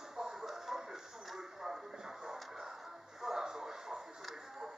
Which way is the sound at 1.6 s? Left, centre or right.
Centre.